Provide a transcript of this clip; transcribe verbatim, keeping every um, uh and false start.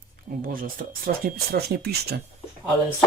O Boże, stra- strasznie, strasznie piszczę. Ale